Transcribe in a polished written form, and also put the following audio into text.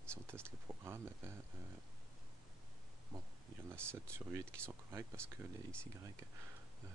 Si on teste le programme, eh ben, bon, il y en a 7 sur 8 qui sont corrects parce que les XY.